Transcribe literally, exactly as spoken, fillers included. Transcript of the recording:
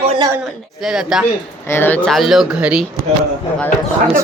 आता आणि आता चाललो घरी. शूज.